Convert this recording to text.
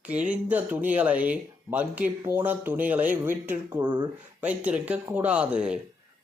கிழிந்த துணிகளை, மக்கிப்போன துணிகளை வீட்டிற்குள் வைத்திருக்க கூடாது.